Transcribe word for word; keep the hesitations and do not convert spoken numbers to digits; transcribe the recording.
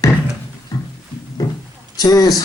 제.